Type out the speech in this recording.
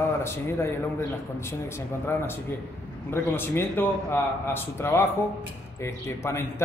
A la señora y al hombre en las condiciones que se encontraron, así que un reconocimiento a su trabajo para instar.